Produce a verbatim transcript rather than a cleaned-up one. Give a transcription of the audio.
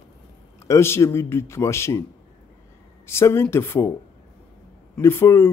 Ɛnso yɛ midweek machine. Seventy four ne following.